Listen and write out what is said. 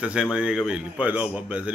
Le mani nei capelli, poi dopo vabbè, si